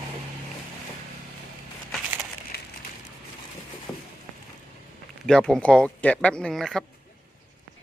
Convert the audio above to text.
เดี๋ยวผมขอแกะแป๊บหนึ่งนะครับ